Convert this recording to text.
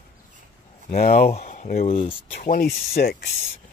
Now, there was 26.